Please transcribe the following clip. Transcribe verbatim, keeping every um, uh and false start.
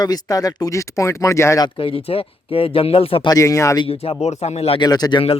વિસ્તાર tourist point પણ જાહેરાત કરી છે કે જંગલ સફારી અહીંયા આવી ગયું છે. આ બોર્ડ સામે લાગેલો છે જંગલ.